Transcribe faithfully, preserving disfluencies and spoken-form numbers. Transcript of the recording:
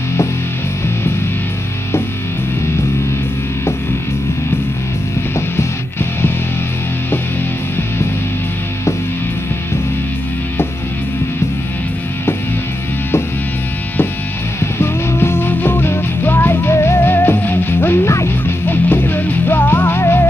Full moon is rising, a night of fear and pride.